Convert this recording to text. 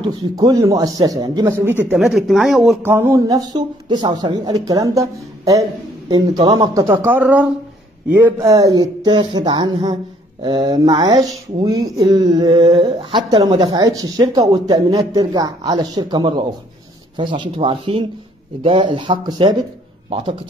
في كل مؤسسة، يعني دي مسؤولية التأمينات الاجتماعية، والقانون نفسه 79 قال الكلام ده، قال إن طالما بتتكرر يبقى يتاخد عنها معاش، وحتى لو ما دفعتش الشركة والتأمينات ترجع على الشركة مرة أخرى. فبس عشان تبقوا عارفين ده الحق ثابت. بعتقد.